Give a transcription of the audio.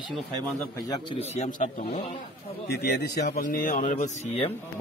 Bisingo phai manjak phaijak chini CM sir tongo. TTAADC hapangni Honorable CM.